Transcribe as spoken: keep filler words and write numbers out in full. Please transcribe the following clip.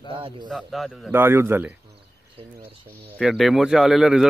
दहा दिवस. दहा दिवस झाले. त्या डेमोच्या आलेल्या रिझल्ट.